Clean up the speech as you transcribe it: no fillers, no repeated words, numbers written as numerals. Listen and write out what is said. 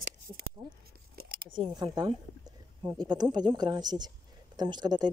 И потом в бассейне фонтан. Вот, и потом пойдем красить. Потому что когда-то.